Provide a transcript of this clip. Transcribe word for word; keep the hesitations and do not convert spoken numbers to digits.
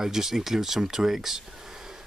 I just include some twigs.